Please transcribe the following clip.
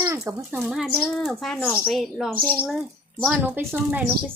ก็บ่ต้องมาเด้อพาน้องไปร้องเพลงเลยบ่หนูไปส่งได้หนูไป